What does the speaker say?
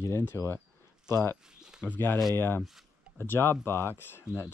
Get into it, but I've got a job box, and that